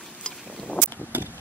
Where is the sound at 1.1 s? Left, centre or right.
Right.